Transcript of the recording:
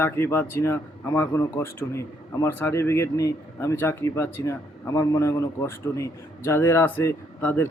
চাকরি পাচ্ছি না, আমার কোনো কষ্ট নেই। আমার সার্টিফিকেট নেই, আমি চাকরি পাচ্ছি না, আমার মনে কোনো কষ্ট নেই। যাদের আছে তাদের।